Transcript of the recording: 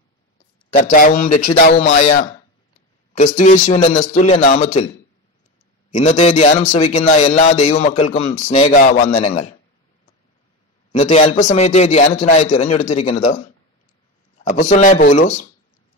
കർത്താവും രക്ഷിതാവുമായ ക്രിസ്തുയേശുവിന്റെ നിസ്തുല്യ നാമത്തിൽ ഇന്നത്തെ ധ്യാനം ശ്രവിക്കുന്ന എല്ലാ ദൈവമക്കൾക്കും സ്നേഹ വന്ദനങ്ങൾ. ഇന്നത്തെ അല്പസമയത്തെ ധ്യാനത്തിനായി തിരഞ്ഞെടുത്തിരിക്കുന്നത് അപ്പോസ്തലനായ പൗലോസ്.